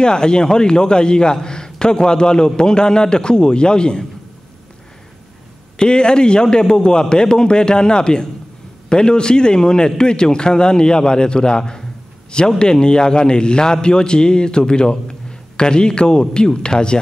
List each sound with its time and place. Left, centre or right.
0.0 s a man's voice: left
5.8 s a man's voice: left